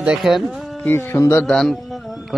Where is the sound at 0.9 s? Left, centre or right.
Left.